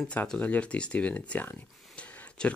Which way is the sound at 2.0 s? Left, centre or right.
Centre.